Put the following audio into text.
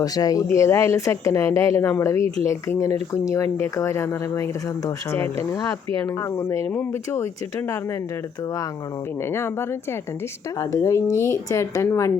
പുതിയതായാലും second hand ആയാലും നമ്മുടെ വീട്ടിലേക്ക് ഇങ്ങനെ ഒരു കുഞ്ഞു വണ്ടിയൊക്കെ വരാന്ന് പറയുമ്പോൾ ഭയങ്കര സന്തോഷമാണ്. ചേട്ടന് ഹാപ്പിയാണ്. വാങ്ങുന്നതിന് മുമ്പ് ചോദിച്ചിട്ടുണ്ടായിരുന്നു എന്റെ അടുത്ത് വാങ്ങണോ. പിന്നെ ഞാൻ പറഞ്ഞു ചേട്ടന്റെ ഇഷ്ടം. അത് കഴിഞ്ഞ് ചേട്ടൻ വണ്ടി.